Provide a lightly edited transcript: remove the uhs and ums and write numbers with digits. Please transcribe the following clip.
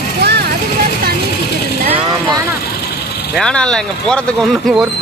அதுக்கு வேற தனி டிக்கெட் இல்ல. ஆமாம், வேணாம் இல்லை, இங்கே போகிறதுக்கு ஒன்றும் ஒர்த்து.